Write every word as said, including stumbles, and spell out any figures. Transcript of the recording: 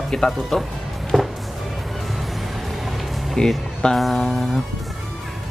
Kita tutup. Kita.